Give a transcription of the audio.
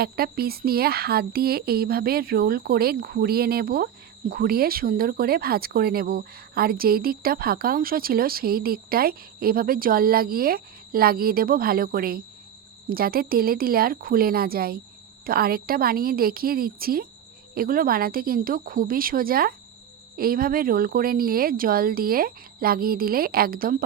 একটা পিস নিয়ে হাত দিয়ে এইভাবে রোল করে ঘুরিয়ে নেব, ঘুরিয়ে সুন্দর করে ভাঁজ করে নেব। আর যেই দিকটা ফাঁকা অংশ ছিল সেই দিকটায় এভাবে জল লাগিয়ে লাগিয়ে দেব ভালো করে, যাতে তেলে দিলে আর খুলে না যায়। তো আরেকটা বানিয়ে দেখিয়ে দিচ্ছি। এগুলো বানাতে কিন্তু খুবই সোজা। এইভাবে রোল করে নিয়ে জল দিয়ে লাগিয়ে দিলেই একদম।